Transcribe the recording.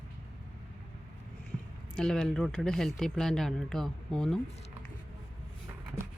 നല്ല well rooted healthy plant ആണ് കേട്ടോ മൂന്നും.